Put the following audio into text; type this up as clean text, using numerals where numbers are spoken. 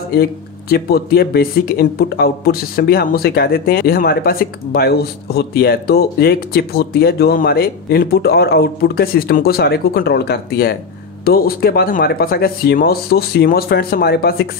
एक चिप होती है, basic input output system भी हम उसे कह देते हैं। ये हमारे पास एक बायोस होती है, तो ये एक चिप होती है जो हमारे इनपुट और आउटपुट के सिस्टम को सारे को कंट्रोल करती है। तो उसके बाद हमारे पास आ गया सीमॉस। तो सीमॉस फ्रेंड्स हमारे पास एक